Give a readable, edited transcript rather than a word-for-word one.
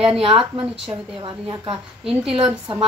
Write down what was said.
నీ ఆత్మనిచ్చావు దేవా. నీ యొక్క ఇంటిలో.